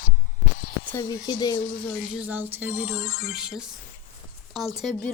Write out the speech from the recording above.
Tabii ki de yıldız oyuncuyuz. 6'ya 1 oynamışız. 6'ya 1.